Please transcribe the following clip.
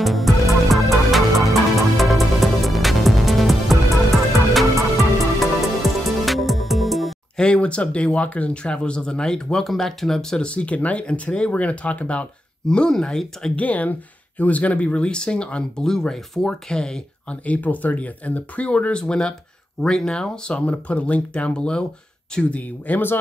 Hey, what's up, daywalkers and travelers of the night? Welcome back to another episode of Seek at Night, and today we're going to talk about Moon Knight again, who is going to be releasing on Blu-ray 4K on April 30th. And the pre-orders went up right now, so I'm going to put a link down below to the Amazon.